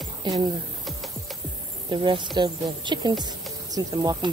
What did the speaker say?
And the rest of the chickens, since I'm walking.